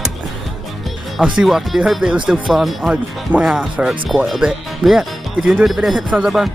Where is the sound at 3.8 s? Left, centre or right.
Centre.